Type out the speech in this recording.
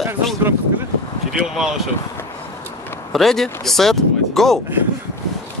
Как зовут, громко скажи? Кирилл Малышев. Ready, set, go!